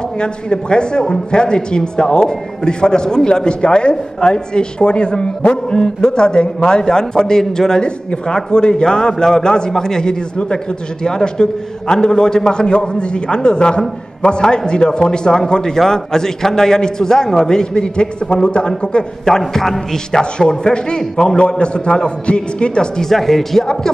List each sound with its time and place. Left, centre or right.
0.2 s a man's voice: left
6.8 s a man's voice: left
7.8 s a man's voice: left
19.2 s a man's voice: centre; by 22.7 s left
23.0 s speech: centre